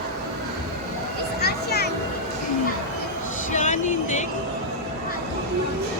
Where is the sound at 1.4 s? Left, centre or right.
Left.